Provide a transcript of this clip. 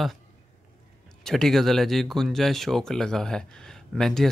छठी गज़ल है जी, गुंजा शौक लगा है, मेहंदी।